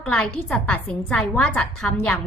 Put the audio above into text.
ไกลที่จะตัดสินใจว่าจะทำอย่าง